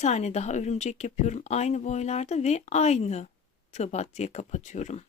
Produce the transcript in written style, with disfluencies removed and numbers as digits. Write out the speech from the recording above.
Tane daha örümcek yapıyorum aynı boylarda ve aynı tığ battıya kapatıyorum.